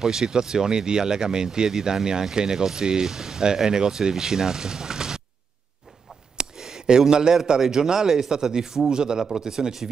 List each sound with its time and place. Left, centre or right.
0.0 s speech: centre
6.3 s a sound: centre
7.4 s speech: centre